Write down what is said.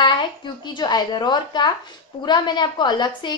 है, क्योंकि जो आइदर और का पूरा मैंने आपको अलग से।